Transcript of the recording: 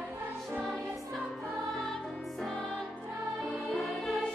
Deixar i estancat un sant.